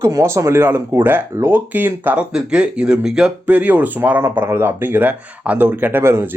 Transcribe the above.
மோசம் இல்லைனாலும் கூட லோக்கியின் தரத்திற்கு இது மிகப்பெரிய ஒரு சுமாரான படங்கள் தான் அப்படிங்கிற அந்த ஒரு கெட்ட பேர் இருந்துச்சு.